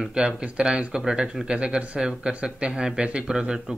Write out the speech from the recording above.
कि आप किस तरह इसको प्रोटेक्शन कैसे कर सकते हैं, basic process to.